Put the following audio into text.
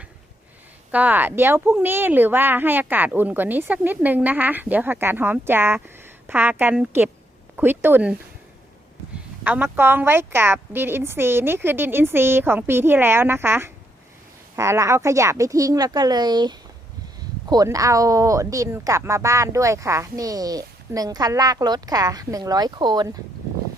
ก็เดี๋ยวพรุ่งนี้หรือว่าให้อากาศอุ่นกว่านี้สักนิดนึงนะคะ เดี๋ยวผักกาดหอมจะพากันเก็บขุยตุ่น เอามากองไว้กับดินอินทรีย์นี่คือดินอินทรีย์ของปีที่แล้วนะคะ ค่ะเราเอาขยะไปทิ้งแล้วก็เลย ขนเอาดินกลับมาบ้านด้วยค่ะ นี่หนึ่งคันลากรถค่ะ100โคน